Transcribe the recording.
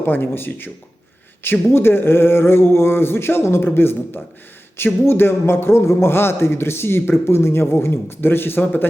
Пані Мосійчук. Чи буде, звучало воно приблизно так. Чи буде Макрон вимагати від Росії припинення вогню? До речі, саме питання.